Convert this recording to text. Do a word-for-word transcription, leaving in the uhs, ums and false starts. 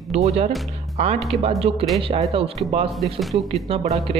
दो हज़ार आठ के बाद जो क्रैश आया था उसके बाद देख सकते हो कितना बड़ा क्रैश।